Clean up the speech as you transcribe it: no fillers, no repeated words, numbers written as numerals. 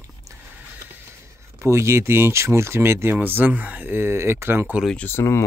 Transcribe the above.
Bu 7 inç multimedyamızın ekran koruyucusunun.